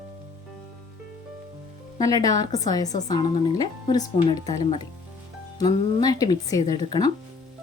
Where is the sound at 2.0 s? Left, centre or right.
Centre.